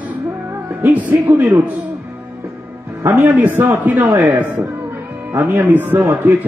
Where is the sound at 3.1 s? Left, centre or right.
Right.